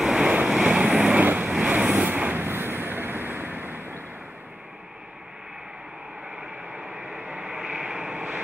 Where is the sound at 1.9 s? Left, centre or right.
Right.